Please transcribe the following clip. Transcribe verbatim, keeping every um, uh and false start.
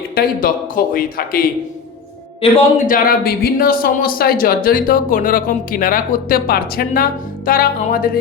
অনেকটাই দক্ষ হয়ে থাকে। এবং যারা বিভিন্ন সমস্যায় জর্জরিত, কোনো রকম কিনারা করতে পারছেন না, তারা আমাদের।